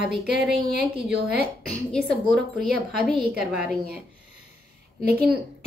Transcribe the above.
भाभी कह रही हैं कि जो है ये सब गोरखपुरिया भाभी ही करवा रही हैं, लेकिन।